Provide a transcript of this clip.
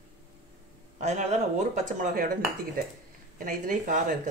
அதனால தான் நான் ஒரு பச்சை மிளகாயோட நிறுத்திக்கிட்டேன். ஏன்னா இதுலேயும் காரம் இருக்குது.